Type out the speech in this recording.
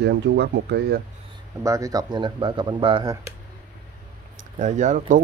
Em chú bác một cái ba cái cặp nha nè, ba cặp anh ba ha. Giá rất tốt.